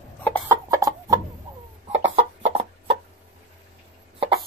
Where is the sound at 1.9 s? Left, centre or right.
Right.